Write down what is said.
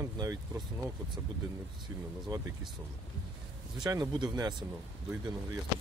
Навіть просто на око це буде недоцільно назвати якісь суми. Звичайно, буде внесено до єдиного реєстру.